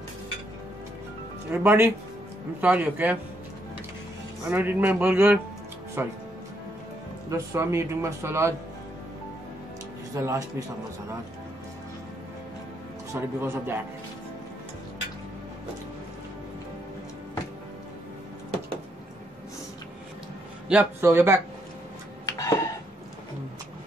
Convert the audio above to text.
Everybody, I'm sorry, okay? I'm not eating my burger. Sorry. Just saw me eating my salad. This is the last piece of my salad. Sorry because of that. Yep, so you're back.